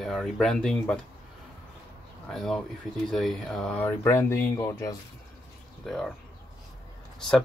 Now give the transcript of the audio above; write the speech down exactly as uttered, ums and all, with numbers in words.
They are rebranding, but I don't know if it is a uh, rebranding or just they are separate.